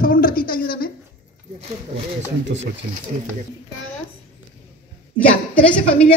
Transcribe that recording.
Favor, un ratito, ayúdame. 487. Ya, 13 familias.